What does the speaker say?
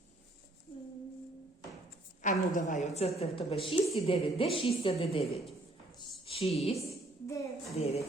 А ну давай, оце в тебе 6 і 9. Де 6, а де 9? 6, 9. 9.